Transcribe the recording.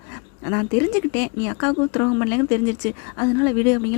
நான் தெரிஞ்சுக்கிட்டேன், நீ அக்காவுக்கும் துரோகம் பண்ணலன்னு தெரிஞ்சிருச்சு, அதனால விடு அப்படிங்கிற.